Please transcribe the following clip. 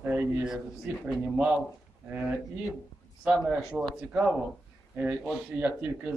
Всіх приймав. І саме, що цікаво, от як тільки